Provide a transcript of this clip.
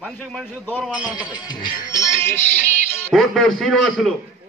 మనిషికి మనిషికి దూరం అన్న ఉంటుంది. కోట్నూరు శ్రీనివాసులు.